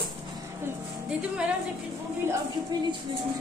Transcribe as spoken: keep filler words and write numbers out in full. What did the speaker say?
Dedim herhalde bir mobil A K P'li çalışmış.